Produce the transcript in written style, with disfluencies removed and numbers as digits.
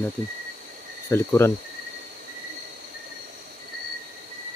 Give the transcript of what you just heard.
Natin sa likuran.